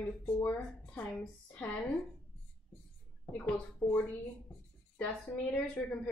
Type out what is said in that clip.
4 times 10 equals 40 decimeters. We're comparing.